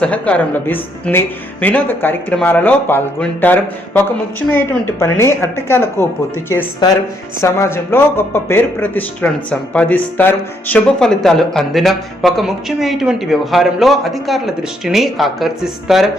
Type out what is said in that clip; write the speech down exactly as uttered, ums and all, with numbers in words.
సహకారం లభిస్తుంది. వినోద కార్యక్రమాలలో పాల్గొంటారు. ఒక ముఖ్యమైనటువంటి పనిని అట్టకేలకు పూర్తి చేస్తారు. సమాజంలో గొప్ప పేరు ప్రతిష్టలను సంపాదిస్తారు. శుభ ఫలితాలు అందున ఒక ముఖ్యమైనటువంటి వ్యవహారంలో అధికారుల దృష్టిని ఆకర్షిస్తారు.